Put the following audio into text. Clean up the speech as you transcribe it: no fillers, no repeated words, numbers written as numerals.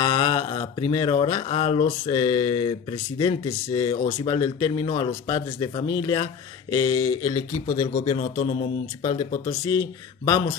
A primera hora a los presidentes, o si vale el término, a los padres de familia, el equipo del Gobierno Autónomo Municipal de Potosí. Vamos.